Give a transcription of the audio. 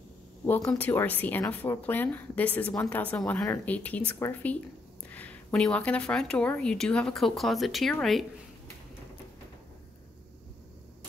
Welcome to our Sienna floor plan. This is 1,118 square feet. When you walk in the front door, you do have a coat closet to your right.